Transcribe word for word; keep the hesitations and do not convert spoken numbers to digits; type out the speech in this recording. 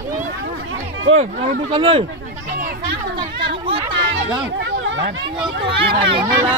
Woi, rebutan woi. Yang.